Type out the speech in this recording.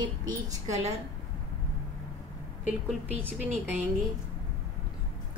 Peach colour, बिल्कुल peach भी नहीं कहेंगे।